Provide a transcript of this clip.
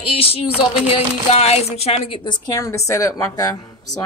Issues over here, you guys. I'm trying to get this camera to set up like so.